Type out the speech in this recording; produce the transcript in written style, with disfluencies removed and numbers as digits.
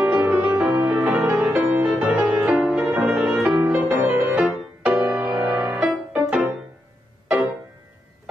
(no speech)